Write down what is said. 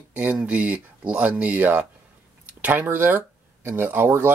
In the timer there, in the hourglass.